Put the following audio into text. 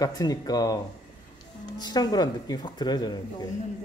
같으니까 칠한 거란 느낌이 확 들어야 되잖아요. 그게. 없는데.